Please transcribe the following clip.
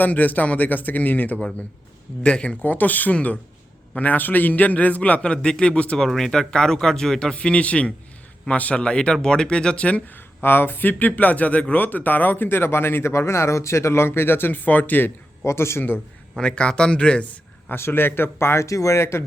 ড্রেসটা আমাদের কাছ থেকে নিয়ে নিতে পারবেন। দেখেন কত সুন্দর, মানে আসলে ইন্ডিয়ান ড্রেসগুলো আপনারা দেখলেই বুঝতে পারবেন এটার কারুকার্য, এটার ফিনিশিং মাশাআল্লাহ। এটার বডি পেয়ে যাচ্ছেন 50+ যাদের গ্রোথ তারাও কিন্তু এটা বানিয়ে নিতে পারবেন। আর হচ্ছে এটা লং পেয়ে যাচ্ছেন 48। কত সুন্দর, মানে কাতান ড্রেস আসলে একটা পার্টি ওয়্যার একটা।